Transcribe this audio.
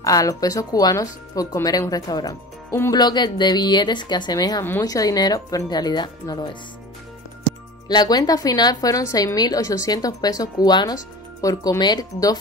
A los pesos cubanos por comer en un restaurante. Un bloque de billetes que asemeja mucho dinero, pero en realidad no lo es. La cuenta final fueron 6.800 pesos cubanos por comer dos.